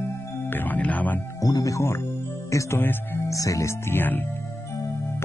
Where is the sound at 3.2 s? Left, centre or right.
Left.